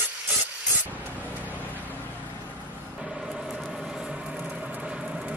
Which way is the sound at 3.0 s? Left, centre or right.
Centre.